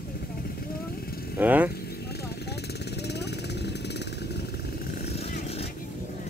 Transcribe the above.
Hah?